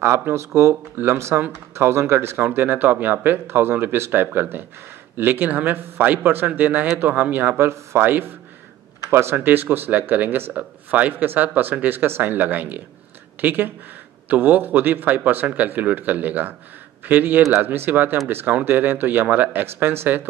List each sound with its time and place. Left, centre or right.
0.0 s speech: right